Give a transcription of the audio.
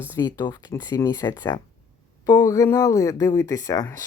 Звіту в кінці місяця. Погнали дивитися.